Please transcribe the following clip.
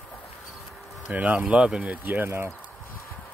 And I'm loving it, you know.